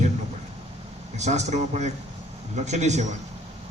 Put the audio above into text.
ન પડે. એ શાસ્ત્રમાં પણ એક લખેલી છે વાત.